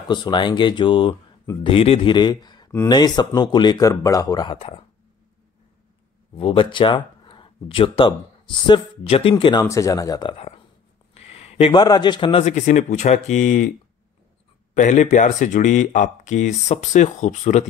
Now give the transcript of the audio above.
आपको सुनाएंगे जो धीरे धीरे नए सपनों को लेकर बड़ा हो रहा था। वो बच्चा जो तब सिर्फ जतिन के नाम से जाना जाता था। एक बार राजेश खन्ना से किसी ने पूछा कि पहले प्यार से जुड़ी आपकी सबसे खूबसूरत